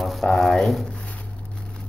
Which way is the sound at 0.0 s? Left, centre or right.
Centre.